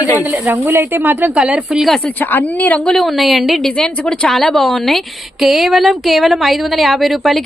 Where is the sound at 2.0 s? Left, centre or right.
Left.